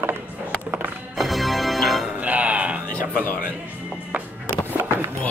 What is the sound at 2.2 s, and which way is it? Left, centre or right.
Music, right.